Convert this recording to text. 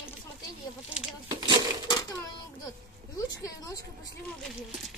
Посмотрели, я потом делала там анекдот. Жучка и внучка пошли в магазин.